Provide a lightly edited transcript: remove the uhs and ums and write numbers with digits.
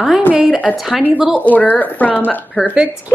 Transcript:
I made a tiny little order from Perfect.